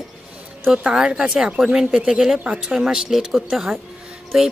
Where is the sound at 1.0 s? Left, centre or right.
Centre.